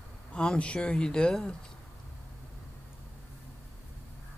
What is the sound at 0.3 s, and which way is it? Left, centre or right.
Speech, centre.